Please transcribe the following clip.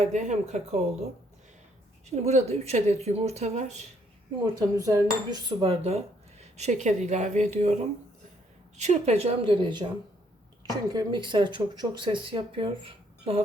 Hem kakaolu. Şimdi burada 3 adet yumurta var. Yumurtanın üzerine bir su bardağı şeker ilave ediyorum. Çırpacağım, döneceğim. Çünkü mikser çok çok ses yapıyor. Rahat.